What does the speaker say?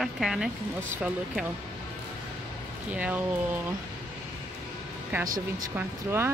Pra cá, né? Que o moço falou que é o caixa 24 horas.